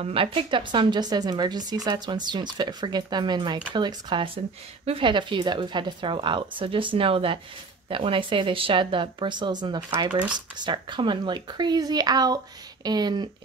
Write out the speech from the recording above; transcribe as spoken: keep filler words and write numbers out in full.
Um, I picked up some just as emergency sets when students forget them in my acrylics class, and we've had a few that we've had to throw out. So just know that, that when I say they shed, the bristles and the fibers start coming like crazy out, and